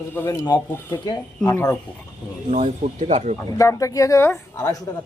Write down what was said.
পাবেন 9 ফুট থেকে 18 foot. 9 foot থেকে 18 ফুট। দামটা কি আছে দাদা? 250 টাকা।